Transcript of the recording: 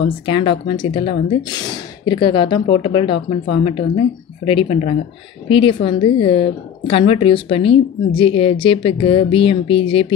Scan documents இதெல்லாம் வந்து இருக்கிறதுக்காக தான் portable document format வந்து ரெடி பண்ணுறாங்க. பிடிஎஃப் வந்து கன்வெர்ட்டர் யூஸ் பண்ணி ஜேபெக்கு, பிஎம்பி, ஜேபி.